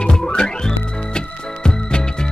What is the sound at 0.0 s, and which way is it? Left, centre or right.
Music, centre.